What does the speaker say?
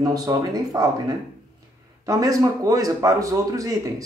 Não sobrem nem faltem, né? Então, a mesma coisa para os outros itens.